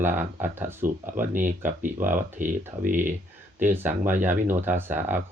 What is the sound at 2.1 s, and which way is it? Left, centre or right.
Speech, right.